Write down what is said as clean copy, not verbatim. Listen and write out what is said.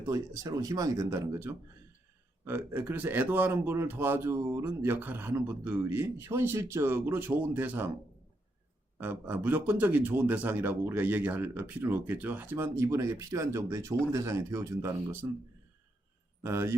또 새로운 희망이 된다는 거죠. 그래서 애도하는 분을 도와주는 역할을 하는 분들이 현실적으로 좋은 대상, 무조건적인 좋은 대상이라고 우리가 얘기할 필요는 없겠죠. 하지만 이분에게 필요한 정도의 좋은 대상이 되어준다는 것은 이